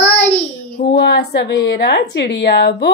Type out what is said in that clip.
हुआ सवेरा चिड़िया।